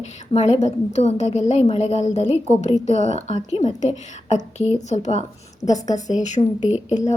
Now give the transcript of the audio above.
ಮಳೆ ಬಂತು ಅಂದಾಗೆಲ್ಲ ಈ ಮಳೆಗಾಲದಲ್ಲಿ ಕೊಬ್ಬರಿ ಹಾಕಿ ಮತ್ತು ಅಕ್ಕಿ, ಸ್ವಲ್ಪ ಗಸಗಸೆ, ಶುಂಠಿ ಎಲ್ಲ.